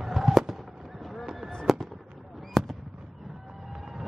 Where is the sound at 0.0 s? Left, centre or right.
Centre.